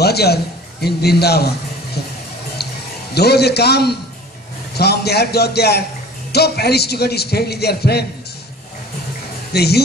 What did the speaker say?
Bhajan in Vrindavan. Though they come from their top aristocrat is fairly their friends. They